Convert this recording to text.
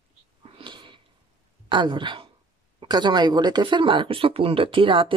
Allora, casomai volete fermare, a questo punto tirate.